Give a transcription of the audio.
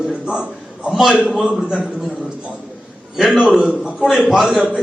எடுத்தோம். அம்மா இருக்கும்போது அப்படித்தான் கடுமையான நடவடிக்கை எடுத்தாங்க. ஏன்னா ஒரு மக்களுடைய பாதுகாப்பை.